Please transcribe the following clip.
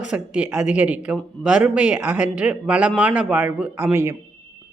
சக்தி அதிகரிக்கும். வறுமை அகன்று வளமான வாழ்வு அமையும்.